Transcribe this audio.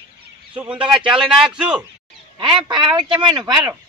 શું ભૂંદકા ચાલે નાયક શું? હા, પાવ તમને ભારો.